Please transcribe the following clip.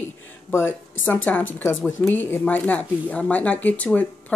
But sometimes, because with me, it might not be. I might not get to it.